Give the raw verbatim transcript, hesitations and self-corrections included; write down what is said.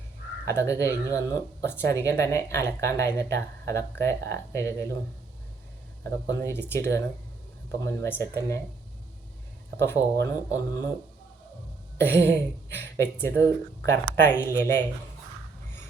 അതൊക്കെ കഴിഞ്ഞ് വന്നു. കുറച്ചധികം തന്നെ അലക്കാണ്ടായിരുന്നിട്ടാ. അതൊക്കെ കഴുകലും അതൊക്കെ ഒന്ന് വിരിച്ചിടുകയാണ്. അപ്പം മുൻവശത്തന്നെ. അപ്പോൾ ഫോണ് ഒന്ന് വെച്ചത് കറക്റ്റായില്ലേ?